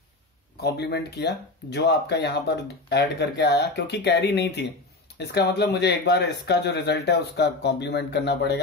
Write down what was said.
Complement किया जो आपका यहाँ पर ऐड करके आया, क्योंकि कैरी नहीं थी, इसका मतलब मुझे एक बार इसका जो रिजल्ट है उसका कॉम्प्लीमेंट करना पड़ेगा।